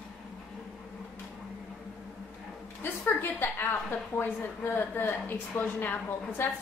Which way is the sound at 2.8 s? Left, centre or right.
Left.